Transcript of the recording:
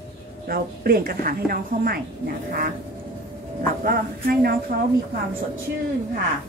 เราเปลี่ยนกระถางให้น้องเขาใหม่นะคะ เราก็ให้น้องเขามีความสดชื่นค่ะ